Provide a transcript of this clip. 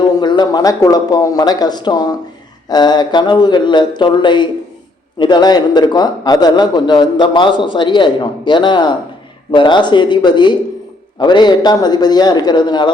உங்களில் மனக்குழப்பம், மன கஷ்டம், கனவுகளில் தொல்லை இதெல்லாம் இருந்திருக்கும். அதெல்லாம் கொஞ்சம் இந்த மாதம் சரியாயிரும். ஏன்னா உங்கள் ராசி அதிபதி அவரே 8ஆம் அதிபதியாக இருக்கிறதுனால.